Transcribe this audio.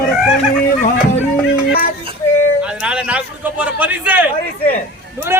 அதனால நான் கொடுக்க போற பரிசு பரிசு. 100.